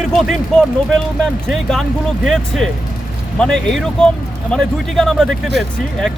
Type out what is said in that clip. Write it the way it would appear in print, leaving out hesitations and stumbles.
দীর্ঘদিন পর নোবেলম্যান যেই গানগুলো গেয়েছে, মানে এইরকম মানে দুইটি গান আমরা দেখতে পেয়েছি। একটা